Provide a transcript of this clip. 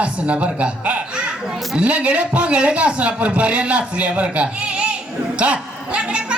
असना बर का, लंगडे पांगळे का असना, पण बरे नाचले बर का. का? लंगड्या.